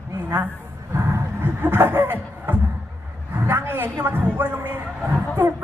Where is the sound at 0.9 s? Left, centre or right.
Right.